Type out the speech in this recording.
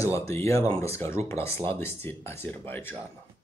Золотые, я вам расскажу про сладости Азербайджана.